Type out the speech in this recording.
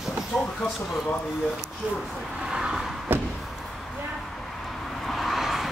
Told the customer about the insurance thing. Yeah.